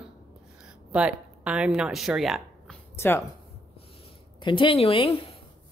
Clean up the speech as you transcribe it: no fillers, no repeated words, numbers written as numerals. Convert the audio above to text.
but I'm not sure yet. So, continuing.